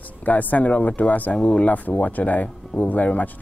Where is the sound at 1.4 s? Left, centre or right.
Left.